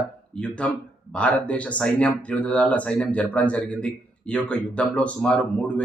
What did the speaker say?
యుద్ధం భారతదేశ సైన్యం, త్రివిధ దళాల సైన్యం జరపడం జరిగింది. ఈ యొక్క యుద్ధంలో సుమారు 3000.